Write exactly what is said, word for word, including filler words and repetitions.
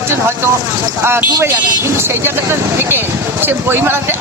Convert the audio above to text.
হয়তো আহ, ডুবে যাবে, কিন্তু সেই জায়গাটা থেকে সে বইমেলাতে।